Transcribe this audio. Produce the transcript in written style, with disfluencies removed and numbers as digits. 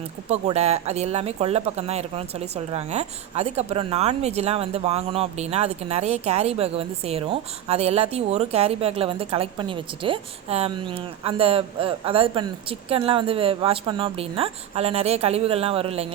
குப்பை கூடை அது எல்லாமே கொல்லை பக்கம் தான் இருக்கணும்னு சொல்லி சொல்கிறாங்க. அதுக்கப்புறம் நான்வெஜ்லாம் வந்து வாங்கணும் அப்படின்னா அதுக்கு நிறைய கேரி பேக் வந்து சேரும். அதை எல்லாத்தையும் ஒரு கேரி பேக்கில் வந்து கலெக்ட் பண்ணி வச்சுட்டு அந்த அதாவது இப்போ சிக்கன்லாம் வந்து வாஷ் பண்ணோம் அப்படின்னா அதில் நிறைய கழிவுகள்லாம் வரும் இல்லைங்களா?